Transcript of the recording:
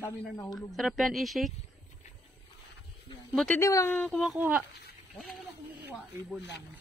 Dami nang nahulog. Sarap yan i-shake. Buti di walang kumukuha. Wala naman kumukuha. Ibon lang.